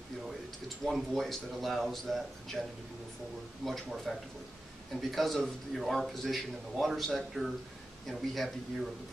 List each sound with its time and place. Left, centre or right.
0.8 s a man's voice: centre
3.6 s a man's voice: centre